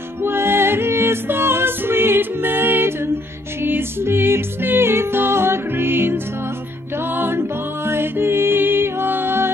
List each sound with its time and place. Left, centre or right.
0.2 s music: right
7.2 s music: right